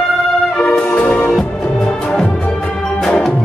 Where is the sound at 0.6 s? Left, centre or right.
Left.